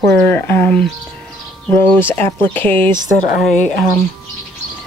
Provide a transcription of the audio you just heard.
Were rose appliques that I